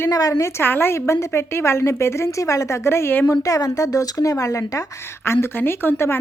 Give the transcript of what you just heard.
వారిని చాలా ఇబ్బంది పెట్టి వాళ్ళని బెదిరించి వాళ్ళ దగ్గర ఏముంటే అవంతా దోచుకునే వాళ్ళంట. అందుకని కొంతమంది.